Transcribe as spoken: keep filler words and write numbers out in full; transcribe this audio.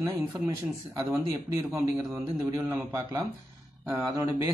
Informations அது வந்து எப்படி இருக்கும் அப்படிங்கிறது வந்து இந்த வீடியோவில் நம்ம பார்க்கலாம். அதனோட பேஸ்.